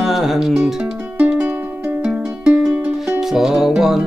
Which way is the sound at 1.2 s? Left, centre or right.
Centre.